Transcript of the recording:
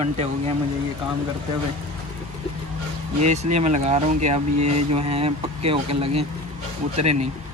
घंटे हो गए मुझे ये काम करते हुए। ये इसलिए मैं लगा रहा हूँ कि अब ये जो हैं पक्के होकर लगे, उतरे नहीं।